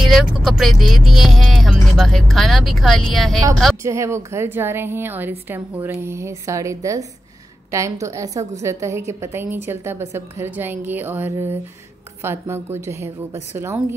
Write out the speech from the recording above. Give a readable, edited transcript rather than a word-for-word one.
Taylor को कपड़े दे दिए हैं, हमने बाहर खाना भी खा लिया है। अब जो है वो घर जा रहे हैं और इस टाइम हो रहे हैं 10:30। टाइम तो ऐसा गुजरता है कि पता ही नहीं चलता। बस अब घर जाएंगे और फ़ातिमा को जो है वो बस सुलाऊंगी।